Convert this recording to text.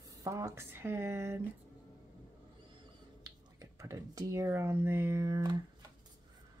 Fox head. We could put a deer on there.